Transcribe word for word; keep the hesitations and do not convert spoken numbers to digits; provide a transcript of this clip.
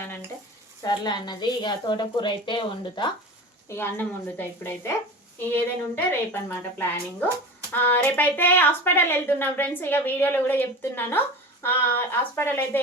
అని అంటే సర్లే అన్నది. ఇక తోటకూర అయితే వండుతా, ఇక అన్నం వండుతా ఇప్పుడైతే. ఇక ఏదైనా ఉంటే రేపు అనమాట ప్లానింగ్. రేపైతే హాస్పిటల్ వెళ్తున్నాం ఫ్రెండ్స్. ఇక వీడియోలో కూడా చెప్తున్నాను, హాస్పిటల్ అయితే.